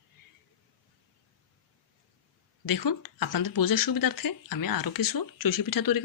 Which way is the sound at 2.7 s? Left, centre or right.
Left.